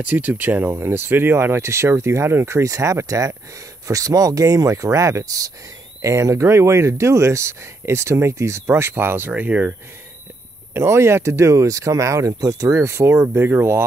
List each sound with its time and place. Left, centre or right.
0.1 s speech: right
9.3 s speech: right
10.7 s speech: right